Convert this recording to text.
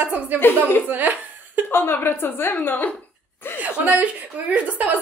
Wracam z nią do domu, co nie? Ona wraca ze mną. Ona już dostała.